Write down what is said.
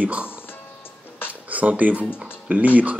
Sentez-vous libre.